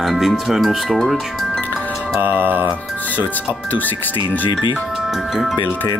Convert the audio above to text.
And the internal storage? So it's up to 16 GB built in.